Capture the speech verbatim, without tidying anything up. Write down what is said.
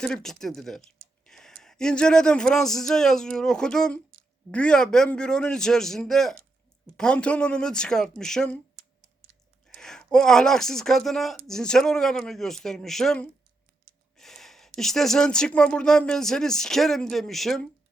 Getirip kilitlediler. İnceledim, Fransızca yazıyor, okudum. Güya ben büronun içerisinde pantolonumu çıkartmışım. O ahlaksız kadına cinsel organımı göstermişim. İşte sen çıkma buradan, ben seni sikerim demişim.